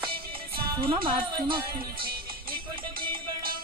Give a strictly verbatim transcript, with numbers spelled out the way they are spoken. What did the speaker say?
सुनो बात सुनो।